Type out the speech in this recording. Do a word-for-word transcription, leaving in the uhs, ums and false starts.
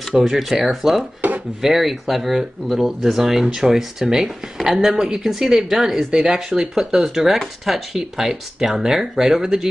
Exposure to airflow. Very clever little design choice to make. And then what you can see they've done is they've actually put those direct touch heat pipes down there, right over the G